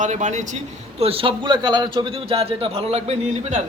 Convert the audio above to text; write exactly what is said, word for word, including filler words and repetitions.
বানিয়েছি। তো সবগুলো কালারের ছবি দেবো, যা যেটা ভালো লাগবে নিয়ে নেবেন। আর।